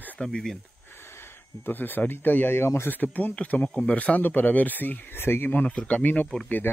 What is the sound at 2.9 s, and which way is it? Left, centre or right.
Speech, left.